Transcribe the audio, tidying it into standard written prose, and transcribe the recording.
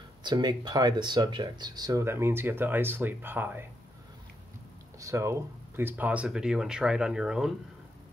To make pi the subject, so that means you have to isolate pi. So please pause the video and try it on your own.